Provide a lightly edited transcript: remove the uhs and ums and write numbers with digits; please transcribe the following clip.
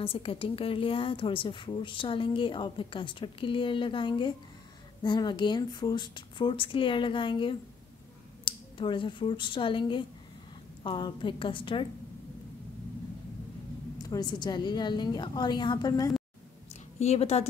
से कटिंग कर लिया है। थोड़े से फ्रूट्स डालेंगे और फिर कस्टर्ड की लेयर लगाएंगे। Then हम अगेन फ्रूट्स की लेयर लगाएंगे, थोड़े से फ्रूट्स डालेंगे और फिर कस्टर्ड, थोड़ी सी जेली डाल लेंगे। और यहाँ पर मैं ये बताती।